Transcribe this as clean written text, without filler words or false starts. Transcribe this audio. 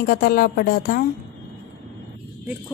का तालाब पड़ा था। देखो।